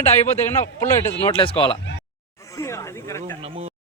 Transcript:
అయిపోతే కన్నా పుల్ల ఇటు నోట్లు వేసుకోవాలా.